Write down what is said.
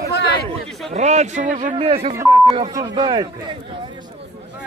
Раньше вы же месяц, блядь, обсуждаете.